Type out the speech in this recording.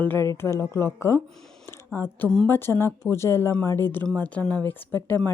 Already 12 o'clock. ತುಂಬ ಚೆನ್ನಾಗಿ ಪೂಜೆ ಎಲ್ಲ ಮಾಡಿದರು ಮಾತ್ರ, ನಾವು ಎಕ್ಸ್ಪೆಕ್ಟೇ.